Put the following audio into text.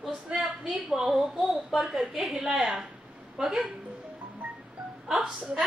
उसने अपनी बाहों को ऊपर करके हिलाया। ओके, अब।